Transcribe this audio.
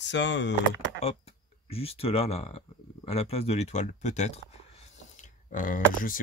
Ça, hop, juste là, à la place de l'étoile, peut-être. Je sais.